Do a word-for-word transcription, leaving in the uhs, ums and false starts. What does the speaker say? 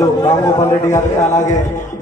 రామగోపాల్ రెడ్డి గారికి అలాగే.